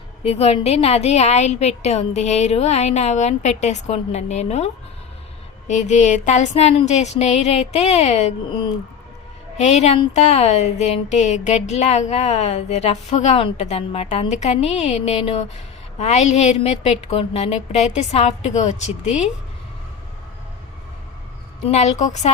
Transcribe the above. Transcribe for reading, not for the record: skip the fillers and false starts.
ఇదిగోండి, నాది ఆయిల్ పెట్టే ఉంది హెయిర్, అయినా కానీ పెట్టేసుకుంటున్నాను నేను. ఇది తలస్నానం చేసిన హెయిర్ అయితే హెయిర్ అంతా ఇదేంటి గడ్డిలాగా అది రఫ్గా ఉంటుంది అనమాట. అందుకని నేను ఆయిల్ హెయిర్ మీద పెట్టుకుంటున్నాను. ఎప్పుడైతే సాఫ్ట్గా వచ్చిద్ది. నెలకొకసారి.